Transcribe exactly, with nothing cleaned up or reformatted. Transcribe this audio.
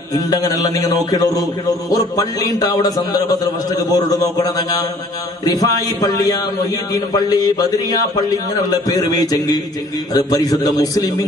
ഇണ്ടങ്ങനല്ല നിങ്ങൾ നോക്കിടറു. ഒരു പള്ളി ഉണ്ടാവിടെ സന്ദർഭത്തിൽ ഫസ്റ്റ് ബോർഡ് നോക്കണം. നങ്ങ റിഫായി പള്ളിയ, മൊഹീദ്ദീൻ പള്ളി, ബദ്രിയ പള്ളി, ഇങ്ങനെയുള്ള പേര് വെച്ചെങ്കിൽ അത് പരിശുദ്ധ മുസ്ലിം.